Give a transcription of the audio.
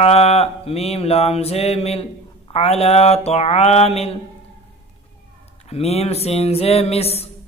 Meme लाम ज़े मिल, अला तआमिल। मीम सीन ज़े मिस।